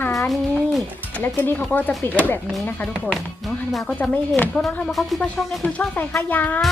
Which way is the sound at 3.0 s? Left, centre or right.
Centre.